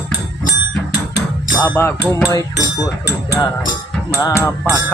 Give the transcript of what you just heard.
বাবা ঘুমায় সুখ শয্যায়, মা পাখা।